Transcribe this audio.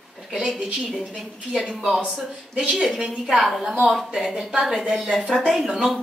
Perché lei decide, figlia di un boss, decide di vendicare la morte del padre e del fratello non